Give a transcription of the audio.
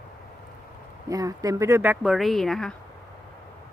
เนี่ยค่ะเต็มไปด้วยแบล็คเบอร์รี่นะคะ